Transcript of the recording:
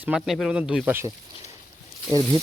Smart নাইফের মতন দুই পাশে। এর।